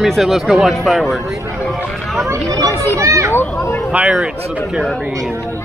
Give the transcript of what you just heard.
He said, let's go watch fireworks. Pirates of the Caribbean.